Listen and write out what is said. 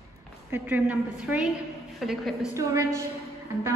Bedroom number 3, fully equipped with storage and